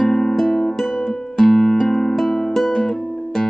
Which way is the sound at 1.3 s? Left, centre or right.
Centre.